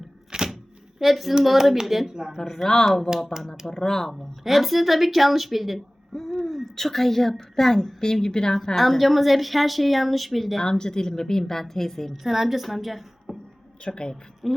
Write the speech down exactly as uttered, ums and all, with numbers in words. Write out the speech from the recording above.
Hepsini doğru bildin. Bravo bana, bravo. Hepsini tabii ki yanlış bildin. Hmm, çok ayıp. Ben benim gibi bir hanımefendi. Amcamız hep her şeyi yanlış bildi. Amca değilim bebeğim, ben teyzeyim. Sen amcasın amca. Çok ayıp.